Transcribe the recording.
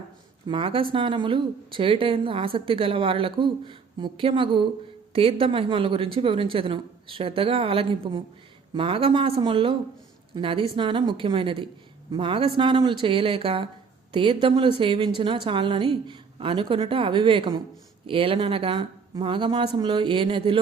మాఘస్నానములు చేయుటయందు ఆసక్తి గలవారులకు ముఖ్యమగు తీర్థ మహిమల గురించి వివరించెదను, శ్రద్ధగా ఆలకింపుము. మాఘమాసముల్లో నదీ స్నానం ముఖ్యమైనది. మాఘ స్నానములు చేయలేక తీర్థములు సేవించినా చాలనని అనుకొనుట అవివేకము. ఏలననగా మాఘమాసంలో ఏ నదిలో